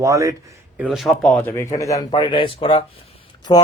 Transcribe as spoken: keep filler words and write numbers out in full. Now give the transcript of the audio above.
Wallet, এগুলো সব পাওয়া যাবে এখানে। জানেন, পার্টি ড্রেস করা।